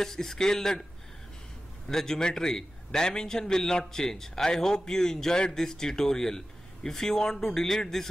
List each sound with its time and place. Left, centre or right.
0.0 s a man's voice: centre
1.9 s a man's voice: centre